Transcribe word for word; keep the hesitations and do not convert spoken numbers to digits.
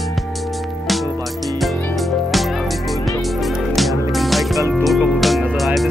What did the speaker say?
तो बाकी अभी कोई भी कबूतर नज़र नहीं आ रहा, लेकिन भाई कल दो कबूतर नज़र आए थे।